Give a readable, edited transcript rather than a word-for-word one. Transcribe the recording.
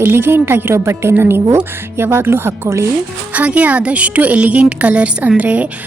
Elegant ಆಗಿರೋ ಬಟ್ಟೆನ ನೀವು ಯಾವಾಗಲೂ ಹಾಕ್ಕೊಳ್ಳಿ. ಹಾಗೆ ಆದಷ್ಟು ಎಲಿಗೆಂಟ್ ಕಲರ್ಸ್ ಅಂದರೆ.